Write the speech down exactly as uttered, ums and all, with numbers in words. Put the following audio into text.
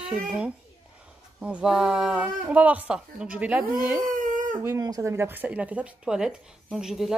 Il fait bon. On va, on va voir ça. Donc je vais l'habiller. Oui, mon Saddam, il a pris ça, il a fait sa petite toilette. Donc je vais l'habiller.